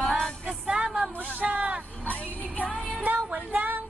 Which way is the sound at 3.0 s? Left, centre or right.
Right.